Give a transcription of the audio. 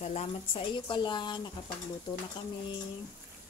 Salamat sa iyo, kalan, nakapagluto na kami.